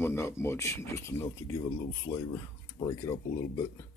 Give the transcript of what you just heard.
Not much, just enough to give it a little flavor, break it up a little bit.